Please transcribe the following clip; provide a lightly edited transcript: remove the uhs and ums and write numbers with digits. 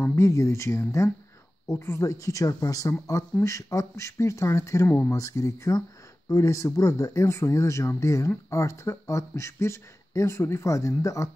1 geleceğinden 30'la 2 çarparsam 60, 61 tane terim olması gerekiyor. Öyleyse burada en son yazacağım değerin artı 61, en son ifadenin de